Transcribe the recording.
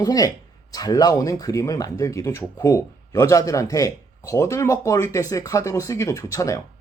방송에 잘 나오는 그림을 만들기도 좋고 여자들한테 거들먹거릴 때 쓸 카드로 쓰기도 좋잖아요.